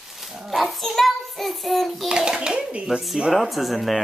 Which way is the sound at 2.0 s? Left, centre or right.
Centre.